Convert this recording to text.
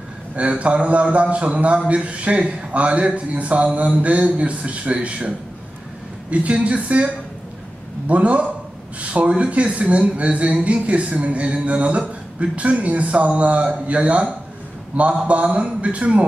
Tanrılardan çalınan bir şey, alet, insanlığın dev bir sıçrayışı. İkincisi, bunu soylu kesimin ve zengin kesimin elinden alıp bütün insanlığa yayan matbaanın bütün